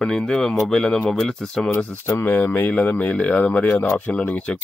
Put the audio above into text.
பண்ணியிருந்து mobile அந்த mobile, system அந்த system, mail அந்த மெயில், அது மாதிரி அந்த ஆப்ஷனில் நீங்கள் செக்.